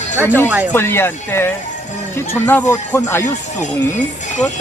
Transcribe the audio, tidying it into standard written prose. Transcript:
ก็ มี เปลี่ยนแต่ที่ชนบทคนอายุสูงก็